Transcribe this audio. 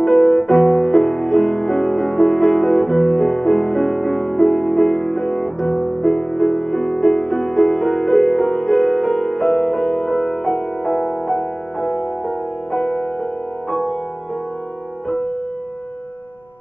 (no speech)